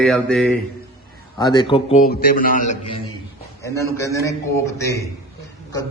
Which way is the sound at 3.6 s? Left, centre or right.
Centre.